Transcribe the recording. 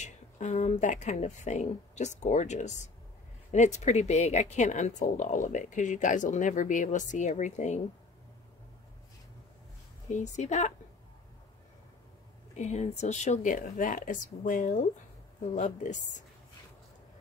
That kind of thing. Just gorgeous. And it's pretty big. I can't unfold all of it because you guys will never be able to see everything. Can you see that? And so she'll get that as well. I love this.